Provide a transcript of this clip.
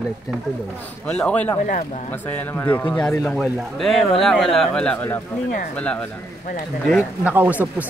Yan tuloy. Wala, okay lang. Wala ba? Masaya naman ako. Hindi, kunyari lang wala. Hindi, wala po. Hindi nga. Wala. Wala talaga. Hindi, nakausap ko.